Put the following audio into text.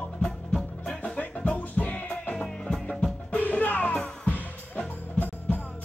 Just take those shit.